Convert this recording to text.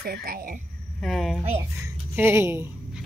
Hey. Oh yes. Hey.